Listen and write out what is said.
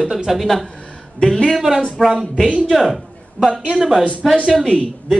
Ito, ibig sabihin na deliverance from danger. But in the Bible, especially